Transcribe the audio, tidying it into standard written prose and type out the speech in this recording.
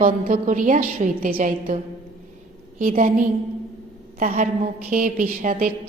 বন্ধ করিয়া শুইতে যাইত। ইদানীং তাহার মুখে বিষাদের।